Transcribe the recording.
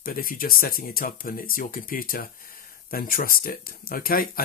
But if you're just setting it up and it's your computer, then trust it. Okay.